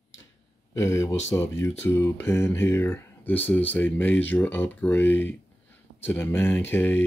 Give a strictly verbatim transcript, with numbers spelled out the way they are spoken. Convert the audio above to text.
Hey, what's up, YouTube? Penn here. This is a major upgrade to the man cave.